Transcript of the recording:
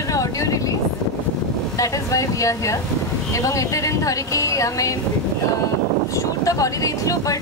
Audio release, that is why we are here. ଏବଂ ଏତେ ଦିନ ଧରିକି ଆମେ ସୁଟ୍ ତ କରିଦେଇଥିଲୁ, ବଟ୍।